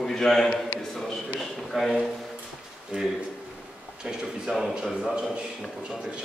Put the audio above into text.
Powiedziałem, jest to nasze pierwsze spotkanie. Część oficjalną trzeba zacząć. Na początek.